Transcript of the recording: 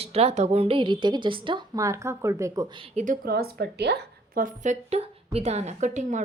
Extra ತಗೊಂಡು ಈ ರೀತಿಯಾಗಿ ಜಸ್ಟ್ ಮಾರ್ಕ್ ಹಾಕ್ಕೊಳ್ಬೇಕು. ಇದು ಕ್ರಾಸ್ ಪಟ್ಟಿಯ ಪರ್ಫೆಕ್ಟ್ ವಿಧಾನ ಕಟ್ಟಿಂಗ್.